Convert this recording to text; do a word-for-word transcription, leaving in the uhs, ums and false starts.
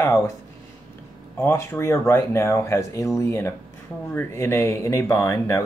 South, Austria right now has Italy in a in a in a bind. Now,